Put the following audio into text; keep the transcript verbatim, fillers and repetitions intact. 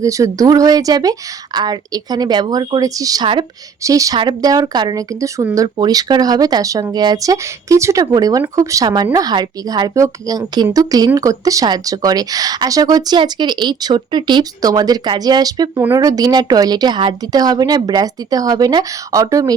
কিছু দূর হয়ে যাবে। আর এখানে ব্যবহার করেছি সার্ফ, সেই সার্ফ দেওয়ার কারণে কিন্তু সুন্দর পরিষ্কার হবে। তার সঙ্গে আছে কিছুটা পরিমাণ খুব সামান্য হারপিক, হারপিকও কিন্তু ক্লিন করতে সাহায্য করে। আশা করছি আজকের এই ছোট্ট টিপস তোমাদের কাজে আসবে। পনেরো দিন আর টয়লেটে হাত দিতে হবে না, ব্রাশ দিতে হবে না, অটোমেটিক।